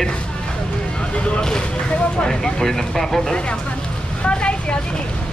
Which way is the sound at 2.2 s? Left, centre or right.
Centre.